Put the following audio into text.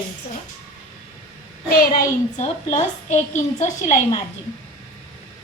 Inch, 13 inch plus 1 inch Shillai margin.